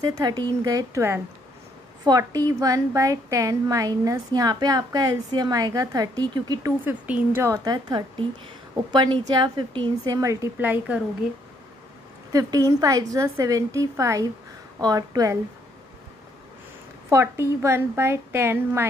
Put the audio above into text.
से 13 गए 12, 41 by 10 minus यहाँ पे आपका एलसीएम आएगा 30, क्योंकि 2 15 जो होता है 30, ऊपर नीचे आप 15 से मल्टीप्लाई करोगे, 15 5 ज़ा 75 और 12, 41 बाई 10।